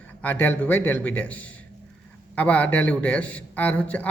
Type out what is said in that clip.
R del V by del V dash, আবার del you dash, আর হচ্ছে।